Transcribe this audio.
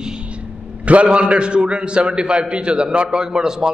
1,200 students, 75 teachers. I'm not talking about a small